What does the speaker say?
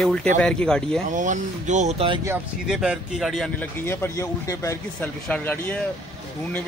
ये उल्टे पैर की गाड़ी है। अमूमन जो होता है कि अब सीधे पैर की गाड़ी आने लग गई है, पर ये उल्टे पैर की सेल्फ स्टार्ट गाड़ी है। ढूंढने।